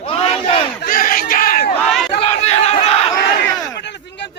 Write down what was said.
சிங்கம்.